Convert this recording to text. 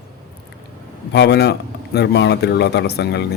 ഭവന നിർമ്മാണത്തിലുള്ള തടസ്സങ്ങൾ.